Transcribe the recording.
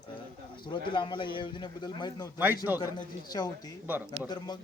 सुरुवातीला आम्हाला या योजनेबद्दल माहित नव्हतं. रेशीम माहित नव्हतं. करण्याची इच्छा होती. नंतर मग.